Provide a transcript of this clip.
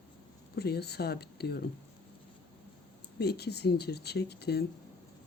Buraya sabitliyorum. Ve iki zincir çektim.